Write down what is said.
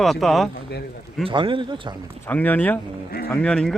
같다. 작년이죠, 작년. 작년이야? 작년인가?